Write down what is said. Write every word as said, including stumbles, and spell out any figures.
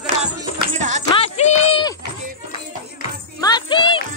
मासी, मासी।